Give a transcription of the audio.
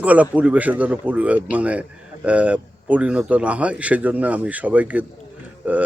পরিবেশের যেন মানে পরিণত না হয়, সেই জন্য আমি সবাইকে।